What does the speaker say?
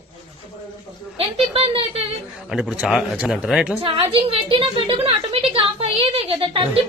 ఎంత ఇబ్బంది అవుతుంది? అంటే ఇప్పుడు అంటారా ఇట్లా? ఛార్జింగ్ పెట్టినా పెట్టుకుని ఆటోమేటిక్ ఆఫ్ అయ్యేదే కదా. 30.